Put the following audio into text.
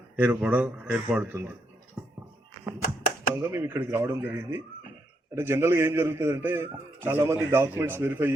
ఏర్పడుతుంది. మేము ఇక్కడికి రావడం జరిగింది. అంటే జనరల్గా ఏం జరుగుతుందంటే, చాలామంది డాక్యుమెంట్స్ వెరిఫై.